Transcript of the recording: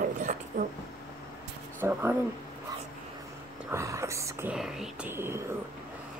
Start recording. Do I look scary to you?